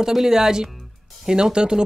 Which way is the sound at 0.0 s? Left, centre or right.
Centre.